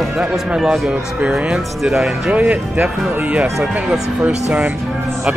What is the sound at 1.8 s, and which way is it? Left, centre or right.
Speech, centre.